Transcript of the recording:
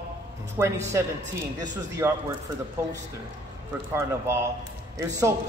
2017. This was the artwork for the poster for Carnaval. It was so